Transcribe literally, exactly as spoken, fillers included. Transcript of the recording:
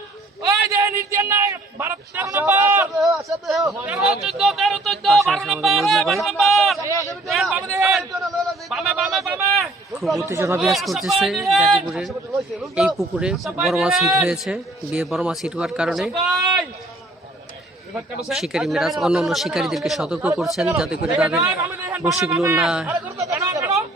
ওই দেখেন, হিট দিয়েন না। বারো তেরো নম্বর, তেরো চোদ্দ, তেরো চোদ্দ, বারো নম্বর, ওই বারো নম্বর। দেখেন, বামে দেখেন, বামে বামে বামে। খুব উত্তেজনা বিরাজ করতেছে গাজীপুরের এই পুকুরে। বড় মাছ হিট হয়েছে। বিয়ে বড় মাছ হিট হওয়ার কারণে ভাই, এবার কেন শিকারী মেরাজ অন্য অন্য শিকারীদেরকে সতর্ক করছেন, যাতে করে তাদের বড়শিগুলো না কেন কেন?